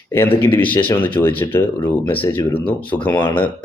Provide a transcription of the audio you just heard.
എന്തൊക്കെയുണ്ട് വിശേഷമെന്ന് ചോദിച്ചിട്ട് ഒരു മെസ്സേജ് വരുന്നു. സുഖമാണ്.